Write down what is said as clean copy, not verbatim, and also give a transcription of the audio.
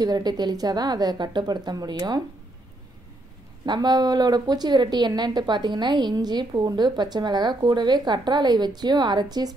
விரட்டி தெளித்தா தான் அதை கட்டுப்படுத்த முடியும். நம்மளோட பூச்சி விரட்டி என்னன்ட்டு பார்த்தீங்கன்னா இஞ்சி, பூண்டு, பச்சை மிளகாய் கூடவே கற்றாழை வச்சியும் அரைச்சி.